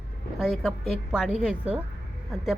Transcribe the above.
हा एक पाणी घ्यायचं आणि त्या.